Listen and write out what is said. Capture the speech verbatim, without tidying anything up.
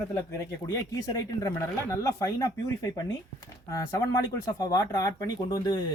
கிடைக்கக்கூடிய கீசரைட்ன்ற மினரலை நல்லா ஃபைனாக பியூரிஃபை பண்ணி seven molecules of water add பண்ணி கொண்டு வந்து.